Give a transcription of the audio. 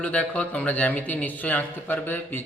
দেখো, তোমরা জ্যামিতি নিশ্চয়ই আঁকতে পারবে।